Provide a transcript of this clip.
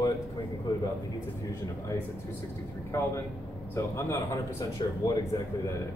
What can we conclude about the heats of fusion of ice at 263 Kelvin? So I'm not 100% sure of what exactly that